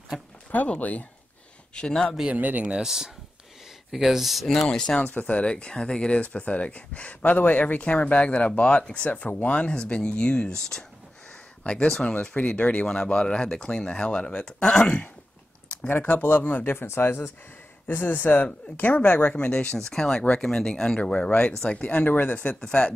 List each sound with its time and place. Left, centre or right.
0.1 s speech: centre
0.7 s speech: left
1.8 s speech: centre
2.3 s speech: right
2.6 s speech: centre
3.9 s speech: centre
4.6 s speech: centre
12.8 s speech: centre
16.0 s speech: left
16.8 s speech: left
19.3 s speech: left
21.9 s speech: left
22.7 s speech: centre